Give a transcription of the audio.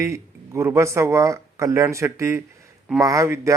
गुरुबसव्वा कल्याण शेट्टी महाविद्यालय.